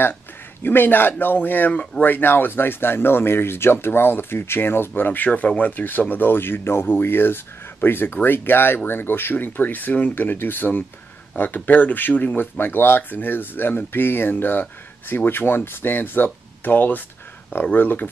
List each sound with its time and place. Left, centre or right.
0.6 s speech: left
1.7 s speech: centre
2.0 s speech: left